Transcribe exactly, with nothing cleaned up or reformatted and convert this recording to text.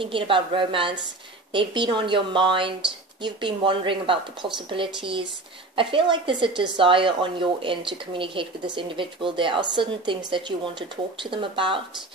Thinking about romance. They've been on your mind. You've been wondering about the possibilities. I feel like there's a desire on your end to communicate with this individual. There are certain things that you want to talk to them about.